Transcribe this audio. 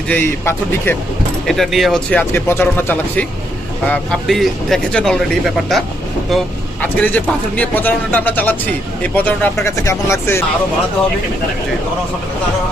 যেই পাথর নিক্ষেপ, এটা নিয়ে হচ্ছে আজকে প্রচারণা চালাচ্ছি। আপনি দেখেছেন অলরেডি ব্যাপারটা। তো আজকের এই যে পাথর নিয়ে প্রচারণাটা আমরা চালাচ্ছি, এই প্রচারণা আপনার কাছে কেমন লাগছে? আরো বাড়াতে হবে, জনসচেতনতা আরো।